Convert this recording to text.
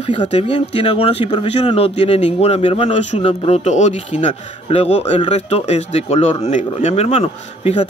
Fíjate bien, tiene algunas imperfecciones, no tiene ninguna, mi hermano, es un producto original. Luego el resto es de color negro, ya, mi hermano. Fíjate.